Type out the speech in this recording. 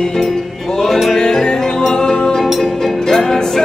Boleh.